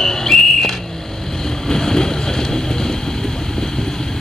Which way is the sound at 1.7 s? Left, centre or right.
Centre.